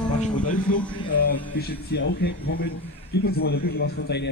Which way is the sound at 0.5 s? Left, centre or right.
Left.